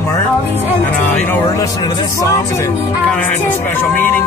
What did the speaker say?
And you know, we're listening to this song because it kind of has a special meaning.